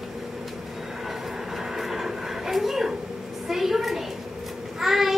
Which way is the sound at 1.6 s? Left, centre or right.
Centre.